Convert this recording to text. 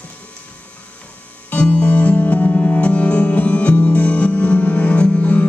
(no speech)